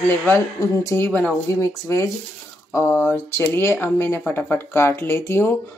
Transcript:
Available उनसे ही बनाऊंगी mix veg. और चलिए अब मैं इन्हें फटाफट काट लेती हूँ।